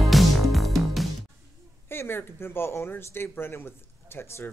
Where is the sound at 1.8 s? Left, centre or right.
Left.